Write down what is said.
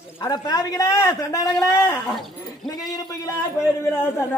அட பாவிங்களா சண்டாளங்களா, நீங்க இருப்பீங்களா போயிடுவீங்களா?